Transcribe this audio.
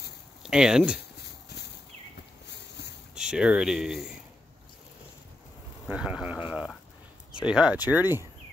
And Charity. Say hi, Charity.